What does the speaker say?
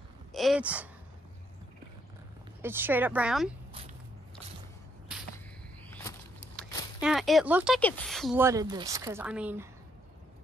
It's straight up brown. Now, it looked like it flooded this, because, I mean,